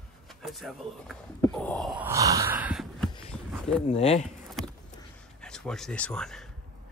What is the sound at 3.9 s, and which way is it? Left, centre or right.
Speech, left.